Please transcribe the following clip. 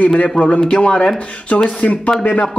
मेरे प्रॉब्लम क्यों आ रहा है। So simple way में आपको।